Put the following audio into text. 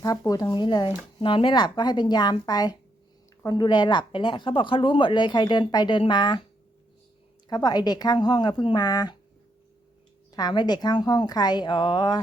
ผ้าปูตรงนี้เลย นอนไม่หลับก็ให้เป็นยามไป คนดูแลหลับไปแล้วเขาบอกเขารู้หมดเลยใครเดินไปเดินมา เขาบอกไอเด็กข้างห้องอะเพิ่งมา ถามไอเด็กข้างห้องใคร อ๋อ